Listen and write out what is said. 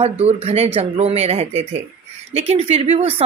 दूर घने जंगलों में रहते थे, लेकिन फिर भी वो।